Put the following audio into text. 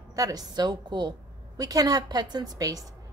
That is so cool. We can have pets in space.